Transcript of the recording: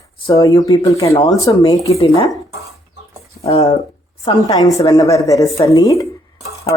So you people can also make it in a sometimes whenever there is a need.